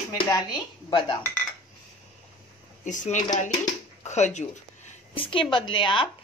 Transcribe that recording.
इसमें डाली बादाम, इसमें डाली खजूर। इसके बदले आप।